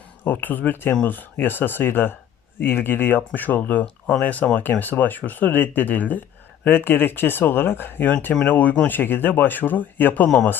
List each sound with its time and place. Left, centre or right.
0.3 s speech: left
3.8 s speech: centre
4.2 s speech: left
8.4 s speech: left
8.9 s speech: left